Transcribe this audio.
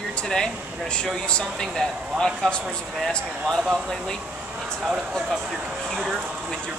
Here today, we're going to show you something that a lot of customers have been asking a lot about lately. It's how to hook up your computer with your